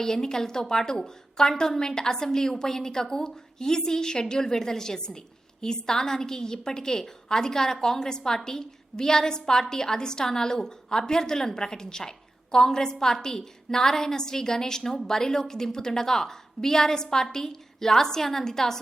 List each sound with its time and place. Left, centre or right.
0.0 s a woman's voice: centre